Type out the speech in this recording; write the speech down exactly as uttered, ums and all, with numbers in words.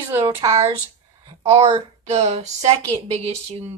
These little tires are the second biggest you can